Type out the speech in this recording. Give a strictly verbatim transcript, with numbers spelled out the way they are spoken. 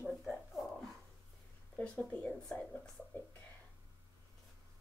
What that, oh, there's what the inside looks like.